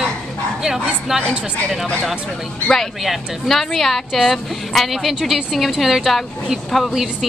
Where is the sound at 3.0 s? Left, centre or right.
Centre.